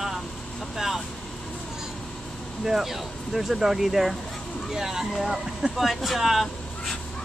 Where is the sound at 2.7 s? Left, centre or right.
Centre.